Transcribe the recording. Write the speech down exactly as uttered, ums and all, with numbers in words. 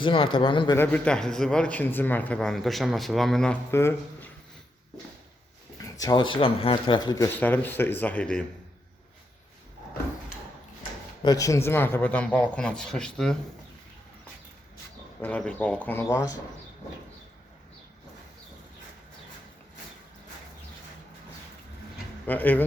İkinci mərtəbənin belə bir dəhlizi var. İkinci mərtəbənin döşəməsi laminatdır. Çalışıram hər tərəfli göstərim, sizə izah edeyim. Və ikinci mərtəbədən balkona çıxışdır. Belə bir balkonu var. Və evin